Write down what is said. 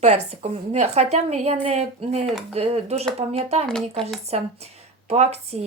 Персиком. Хоча я не дуже пам'ятаю, мені кажеться, по акції.